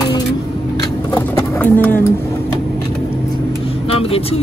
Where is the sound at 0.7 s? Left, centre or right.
Centre.